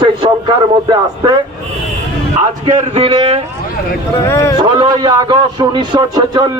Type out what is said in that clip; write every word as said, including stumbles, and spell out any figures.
সেই সংখ্যার মধ্যে আসতে। আজকের দিনে ষোলোই আগস্ট উনিশশো ছেচল্লিশ।